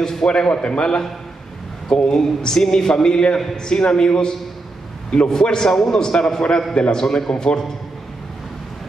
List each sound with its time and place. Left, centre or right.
0.0 s a man's voice: centre
7.0 s a man's voice: centre